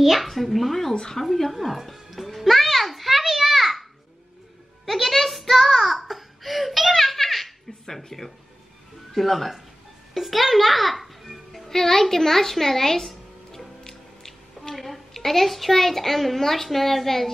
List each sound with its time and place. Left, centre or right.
0.0 s speech: centre
0.9 s a woman's voice: centre
1.2 s music: centre
4.8 s a sound: centre
7.8 s speech: centre
10.1 s music: centre
11.8 s a child's voice: centre
13.5 s music: centre
14.8 s a child's voice: centre